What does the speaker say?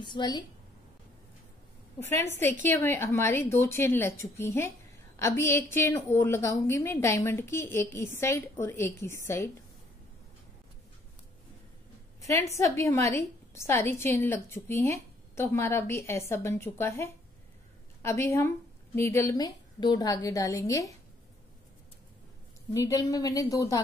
वाली। फ्रेंड्स देखिए हमारी दो चेन लग चुकी हैं। अभी एक चेन और लगाऊंगी मैं डायमंड की, एक इस साइड और एक इस साइड। फ्रेंड्स अभी हमारी सारी चेन लग चुकी हैं, तो हमारा अभी ऐसा बन चुका है। अभी हम नीडल में दो धागे डालेंगे। नीडल में मैंने दो धागे।